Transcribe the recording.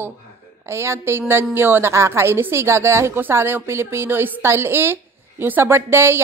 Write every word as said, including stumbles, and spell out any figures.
Ayan, tingnan nyo. Nakakainis eh. Gagayahin ko sana yung Filipino style eh. Yung sa birthday.